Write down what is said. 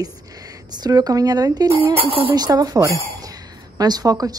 Destruiu a caminha dela inteirinha enquanto a gente tava fora. Mas o foco aqui.